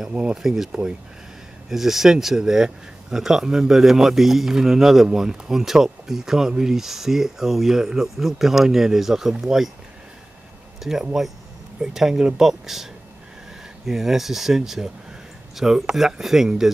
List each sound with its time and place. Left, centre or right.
0.1 s speech: right
0.4 s speech: centre
0.7 s speech: centre
1.7 s speech: centre
10.8 s speech: centre
13.8 s speech: centre